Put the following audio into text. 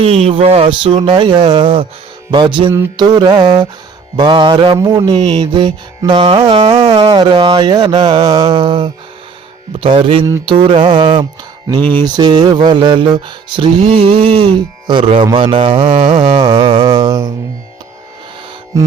వాసునయ భజింతురా భారము నీదే నారాయణ. తరింతురా నీ సేవలలో శ్రీ రమణ.